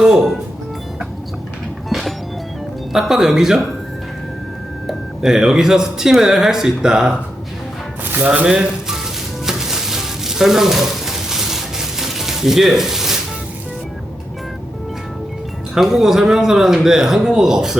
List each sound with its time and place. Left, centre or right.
0.0 s speech: centre
1.9 s music: centre
2.9 s speech: centre
4.9 s speech: centre
8.1 s speech: right
8.4 s speech: centre
9.5 s a sound: centre
15.7 s speech: centre